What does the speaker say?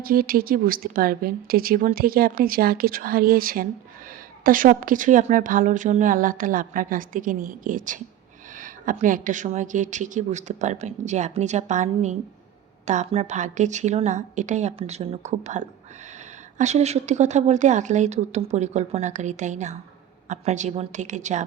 গিয়ে ঠিকই বুঝতে পারবেন যে জীবন থেকে আপনি যা কিছু হারিয়েছেন তা সব কিছুই আপনার ভালোর জন্য আল্লাহ তাআলা আপনার কাছ থেকে নিয়ে গিয়েছে। আপনি একটা সময় গিয়ে ঠিকই বুঝতে পারবেন যে আপনি যা পাননি তা আপনার ভাগ্যে ছিল না, এটাই আপনার জন্য খুব ভালো। আসলে সত্যি কথা বলতে আল্লাহই তো উত্তম পরিকল্পনাকারী, তাই না? আপনার জীবন থেকে যা